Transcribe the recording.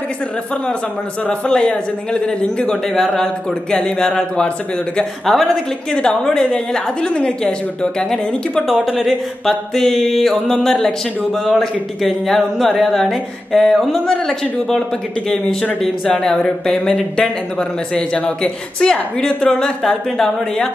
Refer എന്ന് പറയുന്ന സംഭവം. സോ റെഫർ ചെയ്യാന്ന് വെച്ചാൽ നിങ്ങൾ ഇതിന്റെ ലിങ്ക് കൊണ്ടുപോയി വേറെ ആൾക്ക് കൊടുക്കുക, അല്ലെങ്കിൽ വേറെ ആൾക്ക് വാട്സപ്പ് ചെയ്ത് കൊടുക്കുക. അവരത് ക്ലിക്ക് ചെയ്ത് ഡൗൺലോഡ് ചെയ്ത് കഴിഞ്ഞാൽ അതിലും നിങ്ങൾക്ക് ക്യാഷ് കിട്ടും. ഓക്കെ, അങ്ങനെ എനിക്കിപ്പോൾ ടോട്ടൽ ഒരു 1-1.5 ലക്ഷം രൂപയോളം കിട്ടിക്കഴിഞ്ഞ് ഞാൻ ഒന്നും അറിയാതാണ് 1.5 ലക്ഷം രൂപയോളം കിട്ടിക്കഴിഞ്ഞ് മീഷോയുടെ ടീംസാണ് അവർ പേയ്മെന്റ് ഡൺ എന്ന് പറഞ്ഞ മെസ്സേജ് ആണ്. Okay, so yeah video ഇത്രയുള്ളൂ. താല്പര്യം ഡൗൺലോഡ് ചെയ്യുക.